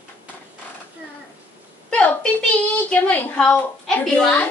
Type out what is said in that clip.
Peb ua pib pib kiag meej haus, everyone.